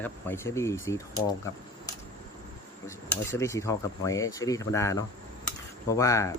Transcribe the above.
ครับหอยเชอรี่สีทองกับ หอยเชอรี่สีทองกับหอยเชอรี่ธรรมดาเนาะ เพราะว่า